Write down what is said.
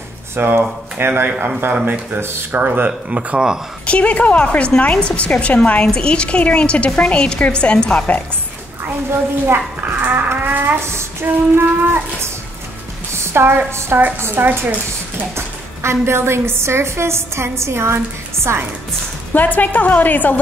So, and I'm about to make the Scarlet Macaw. KiwiCo offers 9 subscription lines, each catering to different age groups and topics. I'm building the astronaut starter's kit. I'm building surface tension science. Let's make the holidays a